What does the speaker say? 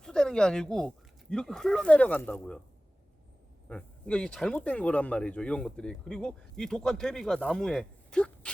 흡수되는 게 아니고 이렇게 흘러내려 간다고요. 네. 그러니까 이게 잘못된 거란 말이죠, 이런 것들이. 그리고 이 독한 퇴비가 나무에 특히